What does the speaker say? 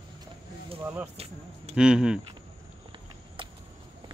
ভালো আসতেছে না। হুম হুম।